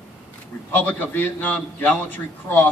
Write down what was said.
Republic of Vietnam Gallantry Cross.